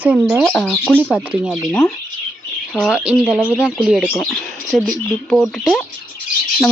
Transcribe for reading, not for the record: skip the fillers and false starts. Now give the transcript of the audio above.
So இந்த குழி பார்த்துட்டிங்க அப்படின்னா இந்த அளவு தான் குழி எடுக்கணும். ஸோ இப்படி இப்படி போட்டுட்டு நம்ம.